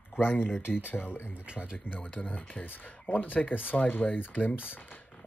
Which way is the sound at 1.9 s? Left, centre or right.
Left.